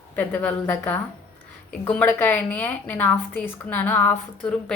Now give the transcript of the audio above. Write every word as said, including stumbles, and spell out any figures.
పెద్దవాళ్ళ దాకా. ఈ గుమ్మడికాయని నేను హాఫ్ తీసుకున్నాను, హాఫ్ తురుము.